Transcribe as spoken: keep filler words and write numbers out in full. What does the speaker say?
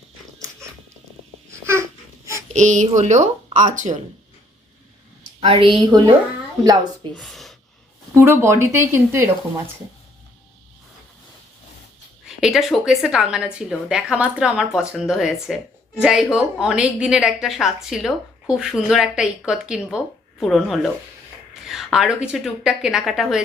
এই হলো আঁচল আর এই হলো ব্লাউজ পিস। পুরো বডিতেই কিন্তু এরকম আছে। এটা শোকেসে টাঙানো ছিল, দেখা মাত্র আমার পছন্দ হয়েছে। যাই হোক, অনেক দিনের একটা স্বাদ ছিল, খুব সুন্দর একটা ইক্কত কিনবো, পূরণ হলো। আরও কিছু টুকটাক কেনাকাটা হয়েছে।